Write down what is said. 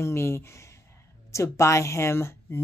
Me to buy him.